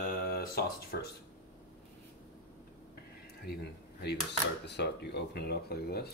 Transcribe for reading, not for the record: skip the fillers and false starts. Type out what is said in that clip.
Sausage first. How do you even start this up? Do you open it up like this?